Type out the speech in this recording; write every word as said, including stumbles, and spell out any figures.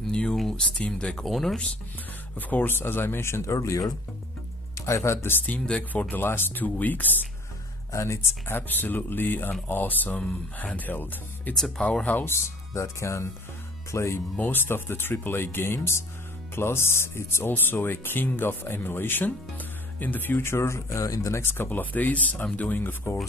New Steam Deck owners. Of course, as I mentioned earlier, I've had the Steam Deck for the last two weeks and it's absolutely an awesome handheld. It's a powerhouse that can play most of the triple A games. Plus, it's also a king of emulation. In the future, uh, in the next couple of days, I'm doing, of course,